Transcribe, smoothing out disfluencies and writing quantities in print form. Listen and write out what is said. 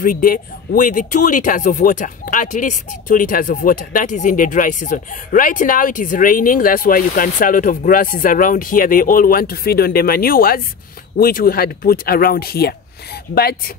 Day with 2 liters of water, at least 2 liters of water. That is in the dry season. Right now it is raining, that's why you can see a lot of grasses around here. They all want to feed on the manures which we had put around here. But